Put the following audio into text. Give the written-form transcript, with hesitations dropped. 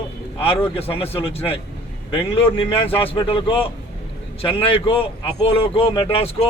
ఆరోగ్య సమస్యలు వచ్చినాయి. బెంగళూరు నిమ్హాన్స్ హాస్పిటల్కో, చెన్నైకో, అపోలోకో, మెడ్రాస్కో.